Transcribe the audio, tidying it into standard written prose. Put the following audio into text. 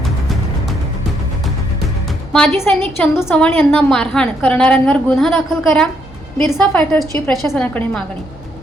माजी सैनिक चंदू चव्हाण यांना मारहाण करणाऱ्यांवर गुन्हा दाखल करा, बिरसा फायटर्सची प्रशासनाकडे मागणी.